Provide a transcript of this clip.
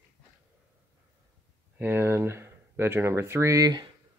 And bedroom number 3.